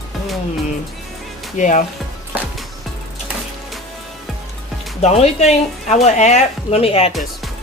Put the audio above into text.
Yeah. The only thing I would add, let me add this.